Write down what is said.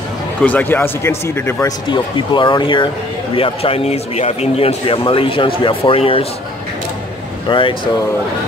Because like, as you can see, the diversity of people around here. We have Chinese, we have Indians, we have Malaysians, we have foreigners. All right, so.